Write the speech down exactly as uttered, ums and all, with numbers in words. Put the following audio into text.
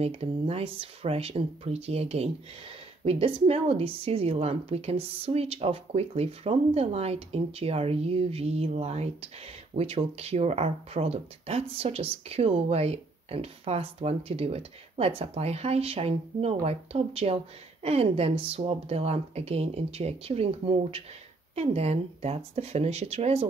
Make them nice, fresh and pretty again. With this MelodySusie lamp, we can switch off quickly from the light into our U V light, which will cure our product. That's such a cool way and fast one to do it. Let's apply high shine, no wipe top gel, and then swap the lamp again into a curing mode, and then that's the finished result.